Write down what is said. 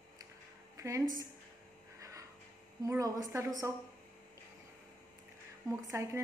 Friends, মোৰ অৱস্থাটো চাওক, মোক চাই কিনে।